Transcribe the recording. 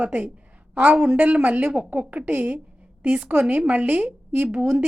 పోతాయి. ఆ ఉండలు మళ్ళీ ఒక్కొక్కటి తీసుకొని మళ్ళీ ఈ బూందీ.